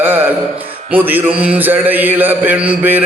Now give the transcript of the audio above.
முதிரும் சடையில பெண்.